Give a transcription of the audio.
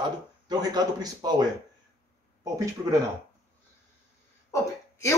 Então o recado principal é palpite pro Grenal. Bom, eu